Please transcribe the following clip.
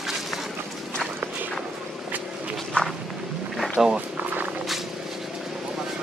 ទៅ។